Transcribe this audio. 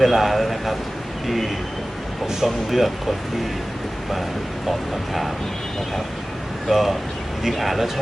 เวลาแล้วนะครับที่ ผมต้องเลือกคนที่มาตอบคำถามนะครับ ก็จริงๆอ่านแล้วชอบ